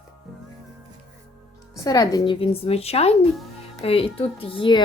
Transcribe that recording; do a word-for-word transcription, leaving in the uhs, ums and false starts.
Всередині він звичайний, і тут є.